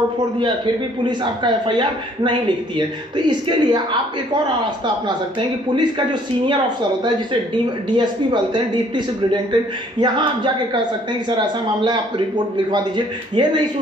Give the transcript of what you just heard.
फोड़ दिया है, फिर भी पुलिस आपका एफआईआर नहीं लिखती है। तो इसके लिए आप एक और रास्ता अपना सकते हैं कि पुलिस का जो सीनियर अफसर होता है, जिसे डीएसपी बोलते हैं, डिप्टी सुपरिटेंडेंट, यहाँ आप जाके कह सकते हैं कि सर ऐसा मामला है, आप रिपोर्ट लिखवा दीजिए। ये नहीं।